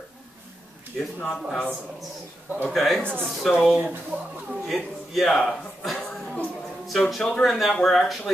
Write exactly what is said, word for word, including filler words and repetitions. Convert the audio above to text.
If not thousands. Okay? So, it, yeah. So children that were actually